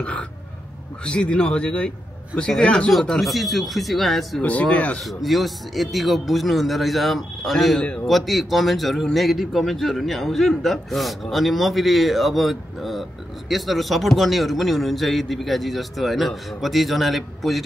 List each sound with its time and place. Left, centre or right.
0.0 s speech: centre
2.9 s speech: centre
4.4 s speech: centre
5.0 s speech: centre